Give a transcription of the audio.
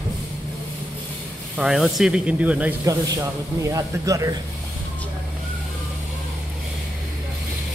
All right, let's see if he can do a nice gutter shot with me at the gutter.